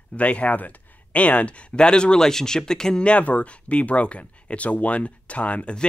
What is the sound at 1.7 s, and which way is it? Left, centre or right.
Speech, left.